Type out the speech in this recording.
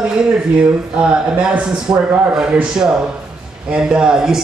The interview at Madison Square Garden on your show, and you.